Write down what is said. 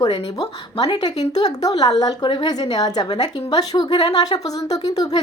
করে নিব। মানে এটা কিন্তু একদম লাল লাল করে ভেজে নেওয়া যাবে না, কিংবা সুঘ্রাণ আসা পর্যন্ত কিন্তু।